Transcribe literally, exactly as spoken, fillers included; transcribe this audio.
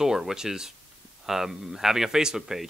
Which is um, having a Facebook page.